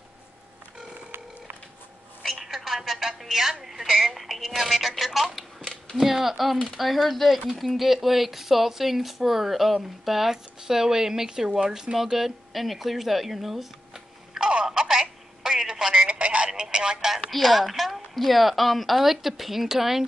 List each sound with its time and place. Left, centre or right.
2.3 s telephone: centre
3.3 s a woman's voice: centre
3.6 s a sound: centre
4.1 s speech: centre
5.6 s a sound: centre
5.9 s speech: centre
14.4 s telephone: right
16.1 s telephone: right
16.4 s speech: right
17.3 s speech: centre